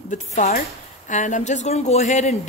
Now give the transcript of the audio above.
with flour, and I'm just going to go ahead and